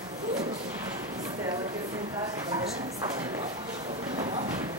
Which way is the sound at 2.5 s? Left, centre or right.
Centre.